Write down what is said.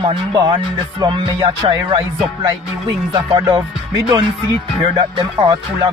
Man born in the slum, me a try rise up like the wings of a dove. Me don't see it clear that them heart full of.